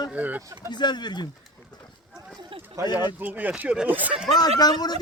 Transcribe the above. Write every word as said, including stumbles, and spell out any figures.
Evet. Güzel bir gün. Hayal dolu yaşıyoruz. Bak ben bunu.